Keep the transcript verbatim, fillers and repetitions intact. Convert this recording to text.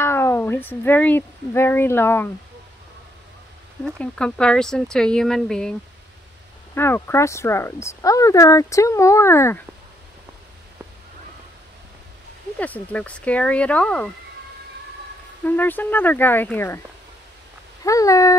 Wow, he's very, very long. Look in comparison to a human being. Oh, crossroads. Oh, there are two more. He doesn't look scary at all. And there's another guy here. Hello.